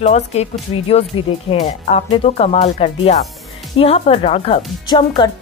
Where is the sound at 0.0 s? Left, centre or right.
Left.